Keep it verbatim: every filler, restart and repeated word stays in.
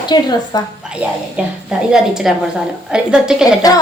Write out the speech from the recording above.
ഡ്രസ്സാ. ഇതാ തിരിച്ചിടാൻ പോണ സാധനം. ഇത് ഒറ്റയ്ക്കല്ല. എത്ര?